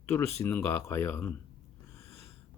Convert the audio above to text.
뚫을 수 있는가 과연.